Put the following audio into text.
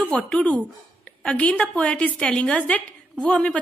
What to do. Again the poet is telling us that वो हमें।